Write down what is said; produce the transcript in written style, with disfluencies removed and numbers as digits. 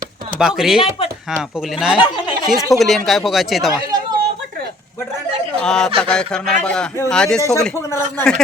भाकरी. हा, फुगली नाही, हीच फुगली आणि काय फुगायची तेव्हा. आता काय करणार बघा, आधीच फुगली. फुगणारच नाही.